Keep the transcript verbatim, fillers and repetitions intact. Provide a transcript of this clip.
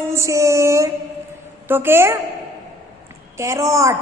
છે? તો કે કેરોટ.